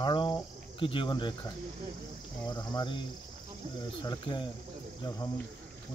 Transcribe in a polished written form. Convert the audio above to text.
पहाड़ों की जीवन रेखा है और हमारी सड़कें जब हम।